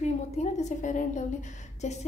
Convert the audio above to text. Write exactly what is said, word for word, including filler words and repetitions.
Cream होती है ना, जैसे fair and lovely, जैसे।